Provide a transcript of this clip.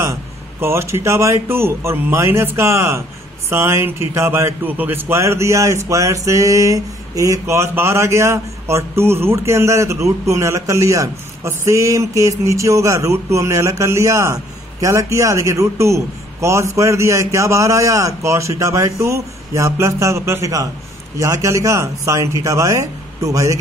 Cos theta by 2 और minus का sine theta by 2, क्योंकि स्क्वायर दिया, स्क्वायर से एक कॉस बाहर आ गया और 2 रूट के अंदर है तो रूट 2 हमने अलग कर लिया, और सेम केस नीचे होगा, रूट 2 हमने अलग कर लिया। क्या अलग किया, देखिए root 2 cos square दिया है, क्या बाहर आया cos theta by 2, यहाँ प्लस था तो प्लस लिखा, यहाँ क्या लिखा sine theta by 2। भाई देखिए।